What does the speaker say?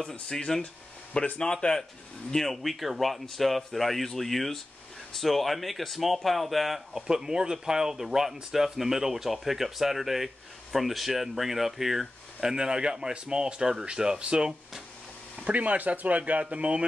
Wasn't seasoned, but it's not that, you know, weaker rotten stuff that I usually use. So I make a small pile of that. I'll put more of the pile of the rotten stuff in the middle, which I'll pick up Saturday from the shed and bring it up here. And then I got my small starter stuff. So pretty much that's what I've got at the moment.